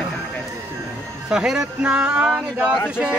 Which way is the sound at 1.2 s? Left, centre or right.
Centre.